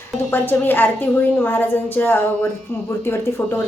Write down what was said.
दुपारच्या वेळी आरती होईल महाराजांच्या मूर्तीवरती, फोटोवरती.